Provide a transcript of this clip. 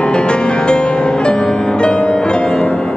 (no speech)